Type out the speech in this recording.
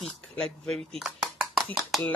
Thick, like very thick, thick.